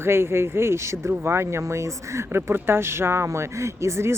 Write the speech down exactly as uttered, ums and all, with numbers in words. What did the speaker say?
Гей-гей-гей, щедруваннями, із репортажами, із.